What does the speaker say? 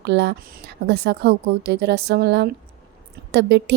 खोकला, घसा खवखवते, तर असं मला तब्येत ठीक.